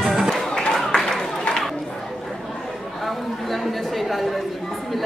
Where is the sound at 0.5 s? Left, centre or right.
Centre.